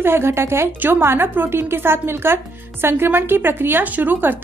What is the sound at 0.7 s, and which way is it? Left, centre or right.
A woman's voice, right.